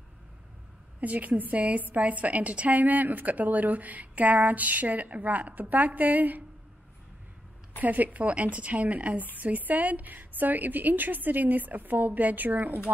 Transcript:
As you can see, space for entertainment. We've got the little garage shed right at the back there. Perfect for entertainment, as we said. So if you're interested in this 4-bedroom,